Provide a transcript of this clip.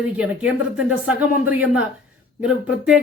കേന്ദ്രത്തിന്റെ സഹമന്ത്രി എന്ന ഒരു പ്രത്യേക.